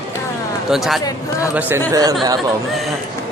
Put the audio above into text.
โดนชาร์จ5%เพิ่มนะครับผม